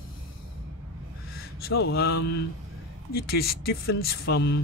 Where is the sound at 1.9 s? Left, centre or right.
Left.